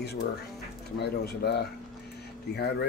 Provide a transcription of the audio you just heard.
These were tomatoes that I dehydrated.